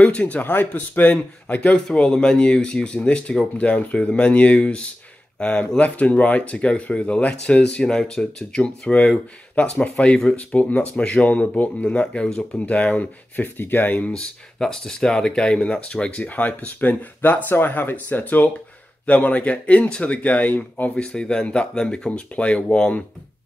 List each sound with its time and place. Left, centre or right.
0.0 s a man's voice: left
0.4 s speech: left
1.9 s speech: centre; by 13.9 s left
13.9 s speech: left
14.6 s speech: centre; by 20.9 s left
20.9 s speech: centre